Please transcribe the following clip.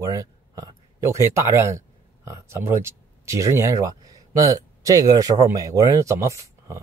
国人啊，又可以大战啊，咱们说几十年是吧？那这个时候美国人怎么啊？